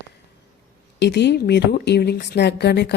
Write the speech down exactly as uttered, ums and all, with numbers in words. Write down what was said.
ఇది మీరు ఈవినింగ్ స్నాక్గానే.